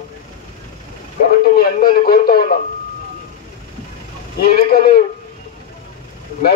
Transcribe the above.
కాబట్టి మీ అందరినీ కోరుతా ఉన్నాం, ఈ ఎన్నికలు.